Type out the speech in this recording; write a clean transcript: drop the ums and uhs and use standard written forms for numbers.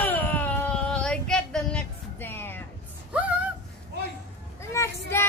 I get the next dance. The next dance.